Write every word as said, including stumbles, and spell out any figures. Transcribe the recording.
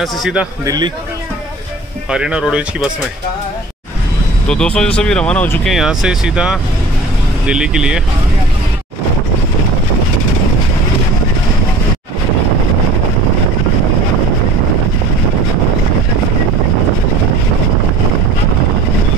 यहाँ से सीधा दिल्ली हरियाणा रोडवेज की बस में। तो दोस्तों जो सभी रवाना हो चुके हैं यहाँ से सीधा दिल्ली के लिए।